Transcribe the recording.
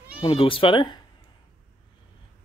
Little goose feather.